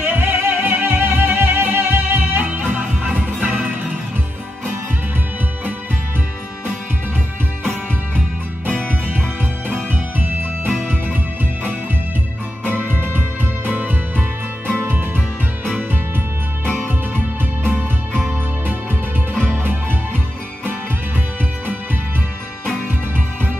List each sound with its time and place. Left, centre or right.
0.0 s music: right
2.5 s music: right
10.1 s music: right
13.0 s music: right
16.6 s music: right
19.6 s music: right